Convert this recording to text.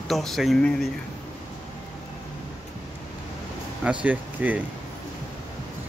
12:30. Así es que.